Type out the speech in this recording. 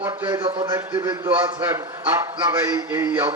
পর্যায়ে যত নেতৃবৃন্দ আছেন, আপনারাই এই।